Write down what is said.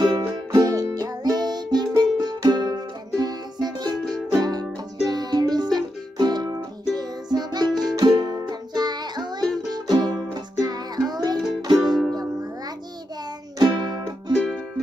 Did your lady friend leave the nest again? That is very sad. Make me feel so bad. You can fly away in the sky away. You're more lucky than me.